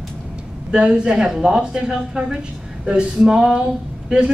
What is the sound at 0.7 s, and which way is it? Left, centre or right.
A woman's voice, centre.